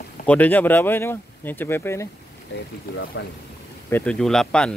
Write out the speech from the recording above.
Kodenya berapa ini, Bang? Yang CPP ini? P78. P78.